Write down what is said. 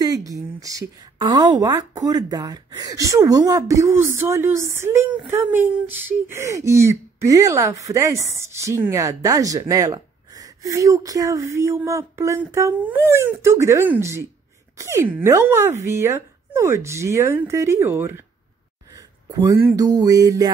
Seguinte, ao acordar, João abriu os olhos lentamente e, pela frestinha da janela, viu que havia uma planta muito grande que não havia no dia anterior. Quando ele